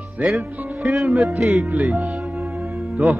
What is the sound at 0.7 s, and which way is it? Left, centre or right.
Music, centre.